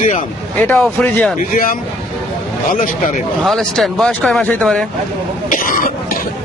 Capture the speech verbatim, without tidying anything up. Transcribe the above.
Friesian. এটাও Friesian. Friesian হলস্টারে। Holstein. বয়স কয় মাস হইতে পারে?